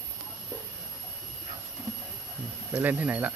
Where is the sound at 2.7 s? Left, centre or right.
Centre.